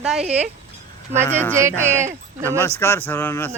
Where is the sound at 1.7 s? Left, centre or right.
Right.